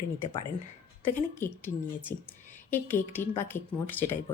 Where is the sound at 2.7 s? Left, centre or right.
Centre.